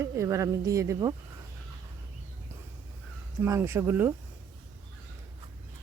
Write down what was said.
এবার আমি দিয়ে দেব মাংসগুলো।